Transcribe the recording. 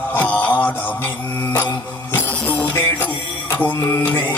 പാടമെന്നും ഉഴുതെടുക്കുന്നേ.